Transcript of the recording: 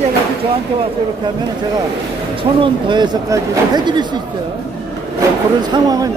해가지고 저한테 와서 이렇게 하면 제가 1,000원 더해서까지도 해드릴 수 있어요. 그런 상황을.